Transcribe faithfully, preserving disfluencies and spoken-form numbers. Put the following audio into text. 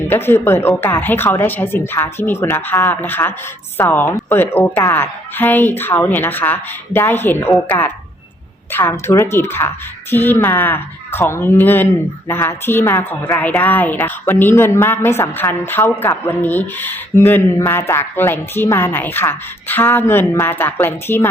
ก็คือเปิดโอกาสให้เขาได้ใช้สินค้าที่มีคุณภาพนะคะ สอง เปิดโอกาสให้เขาเนี่ยนะคะ ได้เห็นโอกาส ทางธุรกิจค่ะ ที่มาของเงินนะคะ ที่มาของรายได้นะวันนี้เงินมากไม่สำคัญเท่ากับวันนี้เงินมาจากแหล่งที่มาไหนค่ะ ถ้าเงินมาจากแหล่งที่มา